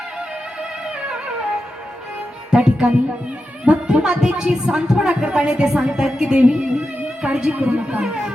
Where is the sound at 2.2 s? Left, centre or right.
Centre.